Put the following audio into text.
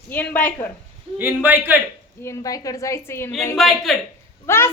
In बायकड. In बायकड. In बायकड जायचं, in. In बायकड. Bus.